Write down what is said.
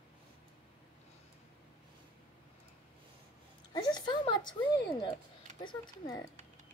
I just found my twin. Where's my twin at?